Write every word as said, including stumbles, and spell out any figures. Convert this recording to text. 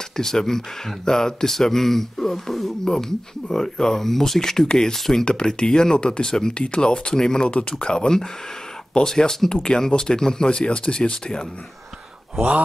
dieselben, mhm. äh, dieselben äh, äh, Musikstücke jetzt zu interpretieren oder dieselben Titel aufzunehmen oder zu covern. Was hörst denn du gern, was tät man denn als erstes jetzt hören? Wow.